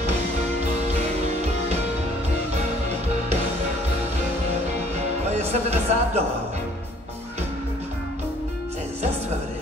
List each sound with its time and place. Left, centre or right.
5.3 s speech: right